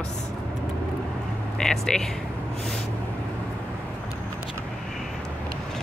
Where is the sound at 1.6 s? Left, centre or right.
Centre.